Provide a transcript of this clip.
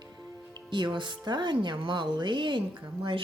І остання маленька, майже